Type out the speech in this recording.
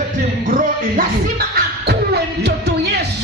Let him grow in you. Lazima akuwe mtoto Yesu.